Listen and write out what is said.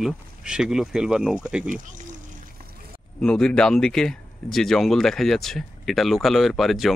সেগুলো ফেলবার নৌকা এগুলো। নদীর ডান দিকে যে জঙ্গল দেখা যাচ্ছে এটা লোকালয়ের পাড়ের জঙ্গল।